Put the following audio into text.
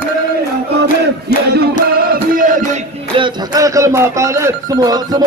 يا طبيب يدك في يدي لتحقيق المطالب. صمود.